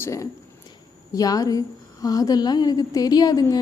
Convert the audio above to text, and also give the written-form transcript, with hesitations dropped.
யாரு? அதெல்லாம் எனக்கு தெரியாதுங்க.